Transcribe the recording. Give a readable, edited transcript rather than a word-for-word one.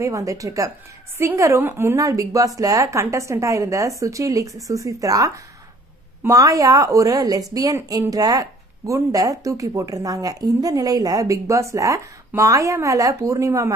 வந்துட்டு இருக்கு. சிங்கரும் முன்னாள் பிக் பாஸ்ல கண்டஸ்டண்டா இருந்த சுச்சி லிக்ஸ் சுசித்ரா மாயா ஒரு லெஸ்பியன் என்ற குண்டை தூக்கி போட்டிருந்தாங்க. இந்த நிலையில பிக் பாஸ்ல மாயா மேல பூர்ணிமா